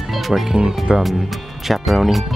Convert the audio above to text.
Working from chaperoning.